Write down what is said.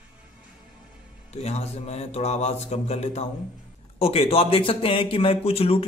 तो यहाँ से मैं थोड़ा आवाज़ कम कर लेता हूँ। ओके, तो आप देख सकते हैं कि मैं कुछ लूट